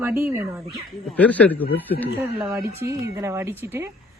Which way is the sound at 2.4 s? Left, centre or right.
Centre.